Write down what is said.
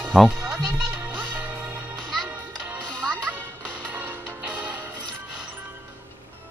好。